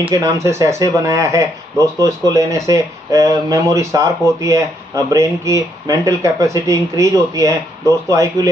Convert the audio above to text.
के नाम से सैसे बनाया है। दोस्तों इसको लेने से मेमोरी शार्प होती है, ब्रेन की mental capacity increase होती है। दोस्तों आईक्यू।